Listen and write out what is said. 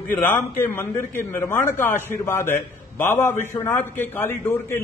कि राम के मंदिर के निर्माण का आशीर्वाद है, बाबा विश्वनाथ के कॉरिडोर के।